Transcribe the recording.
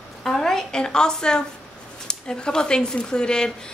Alright, and also I have a couple of things included.